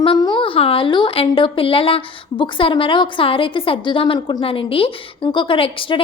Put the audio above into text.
Minimum hall and పిల్లల books అరమర ఒకసారి అయితే సర్దుదాం అనుకుంటున్నానండి. ఇంకొక నెక్స్ట్ డే.